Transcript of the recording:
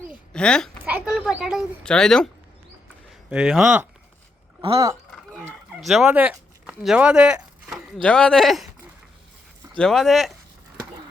હે? સાયકલ ઉપર ચડાવી દે. ચડાવી દઉં? એ હા, જવા દે, જવા દે, જવા દે, જવા દે.